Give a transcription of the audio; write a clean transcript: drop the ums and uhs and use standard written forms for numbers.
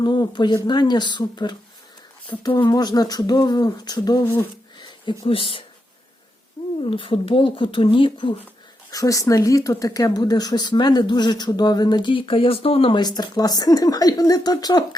Ну, поєднання супер. То можна чудову, чудову якусь футболку, туніку. Щось на літо таке буде, щось в мене дуже чудове. Надійка, я знов на майстер-класи не маю ниточок.